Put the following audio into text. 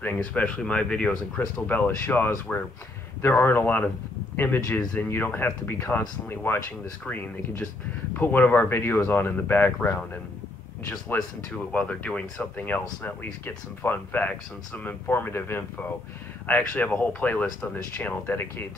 Especially my videos and Crystal Bella Shaw's, where there aren't a lot of images and you don't have to be constantly watching the screen. They can just put one of our videos on in the background and just listen to it while they're doing something else and at least get some fun facts and some informative info. I actually have a whole playlist on this channel dedicated